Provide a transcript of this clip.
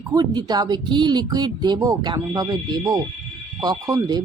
Liquid দিতে হবে, কী liquid দেবো, কেমনভাবে দেবো, কখন দেবো।